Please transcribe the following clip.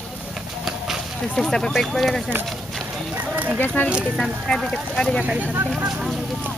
Terus sampai baik boleh kasih. Biasa ada jaka di samping.